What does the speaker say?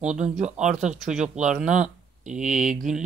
Oduncu artık çocuklarına günlük.